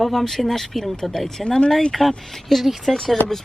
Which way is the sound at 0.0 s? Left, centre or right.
Centre.